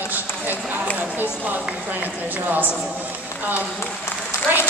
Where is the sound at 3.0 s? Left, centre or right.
Right.